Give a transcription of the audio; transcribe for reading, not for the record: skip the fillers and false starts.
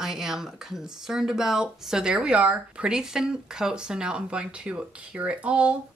I am concerned about. So there we are, pretty thin coat. So now I'm going to cure it all.